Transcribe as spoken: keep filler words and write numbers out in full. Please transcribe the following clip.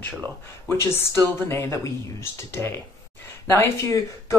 Which is still the name that we use today. Now, if you go